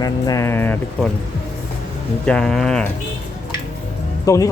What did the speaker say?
นานาทุกคน นี่จ้า ตรงนี้